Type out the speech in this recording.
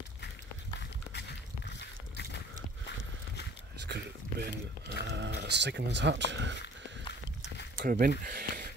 This could have been a signalman's hut. Could have been.